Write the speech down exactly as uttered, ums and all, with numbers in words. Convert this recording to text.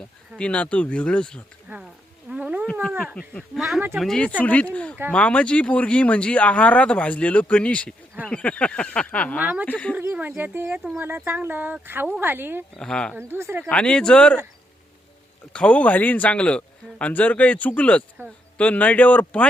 ती नातं वेगळंच राहत. हा, म्हणून मग मामाच्या पोरी म्हणजे चुलीत संग नाही का? मामाची पोरगी म्हणजे आहारात भाजलेलं कणीश आहे. हा. मामाची पोरगी म्हणजे ते तुम्हाला चांगलं खाऊ घाली हा आणि दुसरे आणि जर खाऊ घालीन चांगलं आणि जर काही चुकलंच तर नरड्यावर पाय.